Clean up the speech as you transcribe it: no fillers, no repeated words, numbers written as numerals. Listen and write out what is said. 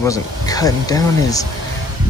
Wasn't cutting down his.